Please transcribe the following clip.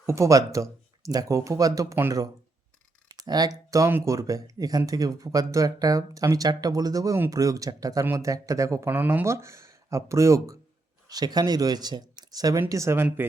উপপাদ্য দেখো, উপপাদ্য 15 একদম করবে। এখান থেকে উপপাদ্য একটা আমি চারটা বলে দেবো এবং প্রয়োগ চারটা, তার মধ্যে একটা দেখো 15 নম্বর, আর প্রয়োগ সেখানেই রয়েছে 77 পেজ।